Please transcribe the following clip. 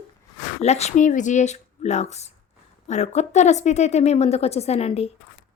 Lakshmi Vijayesh blogs. మరో కొత్త రెసిపీతో అయితే మేము ముందుకు వచ్చేసానండి.